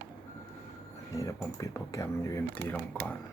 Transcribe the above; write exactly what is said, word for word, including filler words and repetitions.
อันนี้เดี๋ยวผมปิดโปรแกรม U M T ลงก่อน